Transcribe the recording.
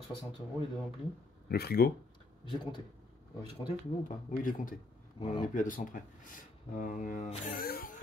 60 euros les deux amplis. Le frigo? J'ai compté. J'ai compté le frigo ou pas? Oui, il est compté. On n'est plus à 200 près.